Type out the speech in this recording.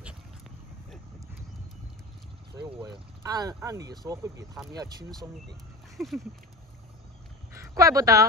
所以我按理说会比他们要轻松一点。怪不得。